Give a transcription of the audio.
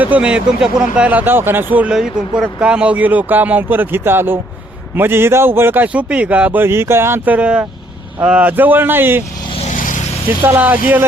तुम्ही तुमच्या पूनमताईला दवाखान्यात सोडलं, इथून परत कामावर गेलो, कामावर परत इथं आलो. म्हणजे ही धावपळ काय सोपी आहे का? बरं, ही काय अंतर जवळ नाही की चला गेलं.